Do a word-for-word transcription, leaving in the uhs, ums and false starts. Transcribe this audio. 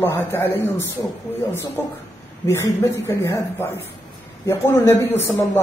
الله تعالى ينصرك ويرزقك بخدمتك لهذا الضعيف. يقول النبي صلى الله.